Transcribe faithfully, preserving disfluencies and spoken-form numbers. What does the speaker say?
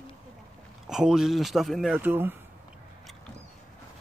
Hoses and stuff in there too.